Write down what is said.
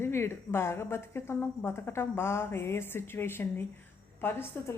వీడు బాగా బతుకుతున్నాం, బతకటం బాగా ఏ సిచ్యువేషన్ని పరిస్థితులు.